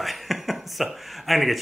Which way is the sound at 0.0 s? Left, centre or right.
Centre.